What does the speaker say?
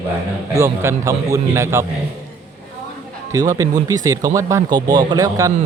ร่วมกันทำบุญนะครับ ถือว่าเป็นบุญพิเศษของวัดบ้านเกาบอก็แล้วกัน